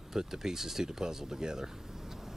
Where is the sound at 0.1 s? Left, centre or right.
Centre.